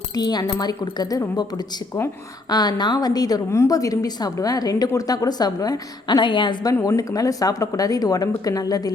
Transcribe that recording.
Tea அந்த மாதிரி கொடுக்கறது ரொம்ப பிடிச்சிக்கும். நான் வந்து இதை ரொம்ப விரும்பி சாப்பிடுவேன். 2 கொடுத்தா கூட சாப்பிடுவேன். ஆனால் என் ஹஸ்பண்ட் 1க்கு மேலே சாப்பிடக்கூடாது, இது உடம்புக்கு நல்லது.